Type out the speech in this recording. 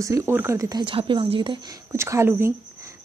दूसरी ओर कर देता है, जहाँ पे वांगजी कहता है कुछ खा लो विंग।